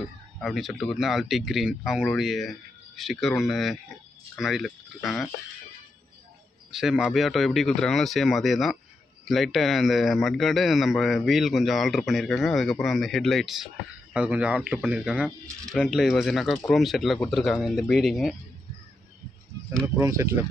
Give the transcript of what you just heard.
அப்படின்னு சொல்லிட்டு கொடுத்தா அல்டி க்ரீன் அவங்களுடைய ஸ்டிக்கர் ஒன்று கண்ணாடியில் கொடுத்துருக்காங்க. சேம் அபி ஆட்டோ எப்படி கொடுத்துருக்காங்களோ சேம் அதே தான். லைட்டாக அந்த மட்கார்டு நம்ம வீல் கொஞ்சம் ஆல்ட்ரு பண்ணியிருக்காங்க. அதுக்கப்புறம் அந்த ஹெட்லைட்ஸ் அது கொஞ்சம் ஆல்ட்ரு பண்ணியிருக்காங்க. ஃப்ரண்ட்டில் இது பார்த்தீங்கன்னாக்கா க்ரோம் செட்டில் கொடுத்துருக்காங்க. இந்த பீடிங்கு வந்து க்ரோம் செட்டில்.